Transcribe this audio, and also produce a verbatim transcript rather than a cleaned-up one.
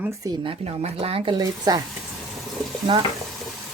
สีนะพี่น้องมาล้างกันเลยจ้ะ เนาะ